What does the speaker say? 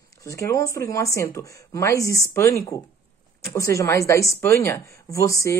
Se você quer construir um acento mais hispânico, ou seja, mais da Espanha, você